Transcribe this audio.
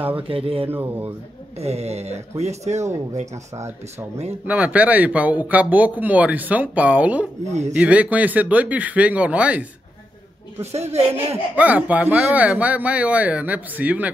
Tava querendo conhecer o Velho Cansado pessoalmente. Não, mas pera aí, pá, o caboclo mora em São Paulo. Isso. E veio conhecer dois bichos feios igual nós? Pra você ver, né? Ah, pai, mas olha, não é possível.